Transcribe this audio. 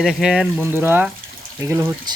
দেখেন বন্ধুরা, এগুলো হচ্ছে।